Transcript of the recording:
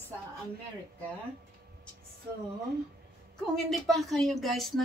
Sa Amerika. So, kung hindi pa kayo guys.